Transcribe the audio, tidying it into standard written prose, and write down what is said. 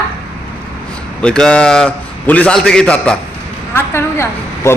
मग का पोलीस आलते की इथं आता? आता नव्हते आले.